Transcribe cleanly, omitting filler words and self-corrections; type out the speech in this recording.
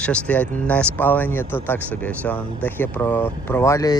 Ще стоять не спалені, то так собі, все, дахи провалюють.